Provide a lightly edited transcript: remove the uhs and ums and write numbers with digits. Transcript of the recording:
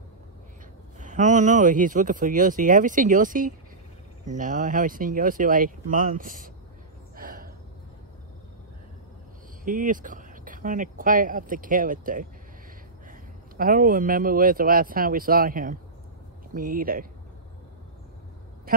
I don't know. He's looking for Yoshi. Have you seen Yoshi? No, I haven't seen Yoshi like months. He is kind of quiet up the character. I don't remember where the last time we saw him. Me either.